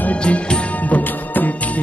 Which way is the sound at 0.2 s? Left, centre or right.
Left.